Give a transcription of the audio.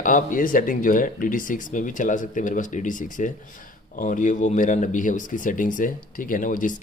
आप ये सेटिंग जो है DD6 में भी चला सकते हैं, मेरे पास DD6 है और ये वो मेरा नबी है उसकी सेटिंग से, ठीक है ना, वो जिस।